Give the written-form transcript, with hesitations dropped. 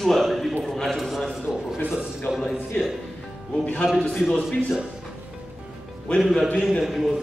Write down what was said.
Sure the people from Natural Sciences or Professor Sichingabula is here will be happy to see those pictures. When we were doing them, he was